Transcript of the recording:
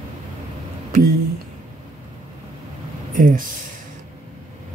P S.